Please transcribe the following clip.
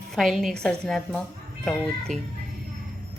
ફાઇલની એક સર્જનાત્મક પ્રવૃત્તિ.